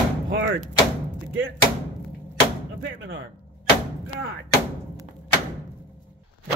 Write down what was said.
hard to get a Pitman arm. God.